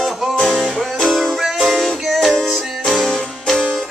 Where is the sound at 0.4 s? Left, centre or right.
Centre.